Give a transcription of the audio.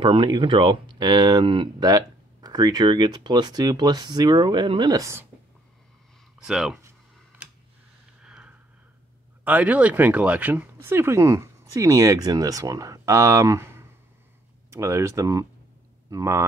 Permanent you control, and that creature gets +2/+0 and menace. So, I do like Pin Collection. Let's see if we can see any eggs in this one. Well, there's the